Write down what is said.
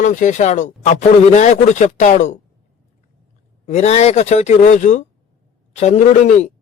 చేశాడు. అప్పుడు వినాయకుడు చెప్తాడు, వినాయక చవితి రోజు చంద్రుడిని